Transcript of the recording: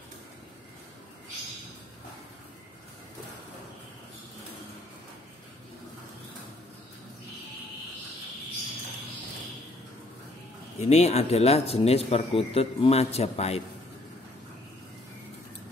Ini adalah jenis perkutut Majapahit.